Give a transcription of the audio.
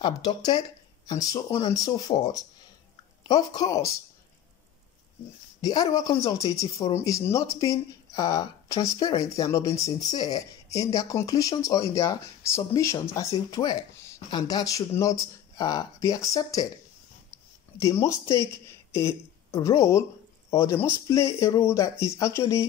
Abducted, and so on and so forth. Of course, the Arewa Consultative Forum is not being transparent, they are not being sincere in their conclusions or in their submissions, as it were, and that should not be accepted. They must take a role, or they must play a role that is actually